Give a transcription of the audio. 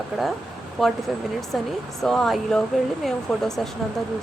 అక్కడ 45 మినిట్స్ అని. సో ఈ లోపు వెళ్ళి మేము ఫోటో సెషన్ అంతా.